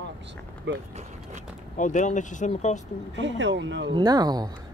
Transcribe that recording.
But oh, they don't let you swim across the Hell no. No.